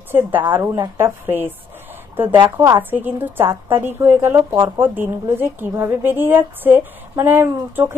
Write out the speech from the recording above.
দারুণ একটা ফ্রেশ। তো দেখো আজকে কিন্তু 4 তারিখ হয়ে গেল, পরপর দিনগুলো যে কিভাবে বেরিয়ে যাচ্ছে মানে চোখে।